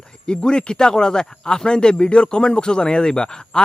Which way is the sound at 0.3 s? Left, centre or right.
Centre.